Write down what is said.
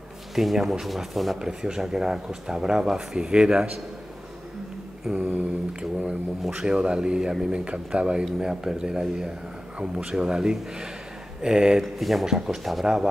Tiñamos unha zona preciosa que era a Costa Brava, Figueras, que bueno, el Museo Dalí, a mí me encantaba irme a perder allí a un Museo Dalí. Tiñamos a Costa Brava.